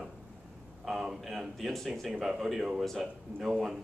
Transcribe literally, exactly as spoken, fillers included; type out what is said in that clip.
Um, and the interesting thing about Odeo was that no one